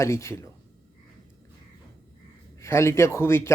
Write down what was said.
শালি ছিল। শালিটা খুবই।